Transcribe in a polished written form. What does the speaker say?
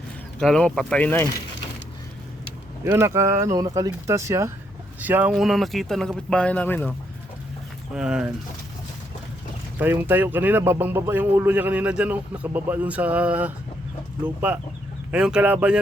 Kala mo patay na eh. Yun, nakaligtas siya. Siya ang unang nakita ng kapitbahay namin, oh. Ayan. Tayong tayo kanina, babang baba yung ulo niya kanina dyan, oh. Nakababa dun sa lupa. Ngayon kalaban niya.